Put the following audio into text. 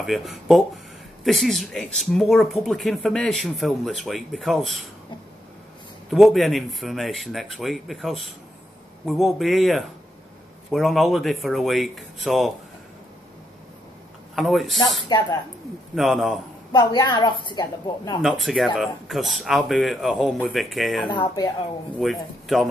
You. But it's more a public information film this week because there won't be any information next week because we won't be here. We're on holiday for a week, so I know it's... Not together. No. Well, we are off together, but not together, because I'll be at home with Vicky and I'll be at home with Don.